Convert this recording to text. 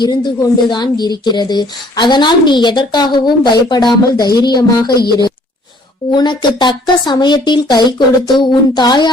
இருந்து கொண்டுதான் இருக்கிறது. அதனால் நீ எதற்காகவும் பயப்படாமல் தைரியமாக இரு. உனக்கு தக்க சமயத்தில் கை கொடுத்து உன் தாயா.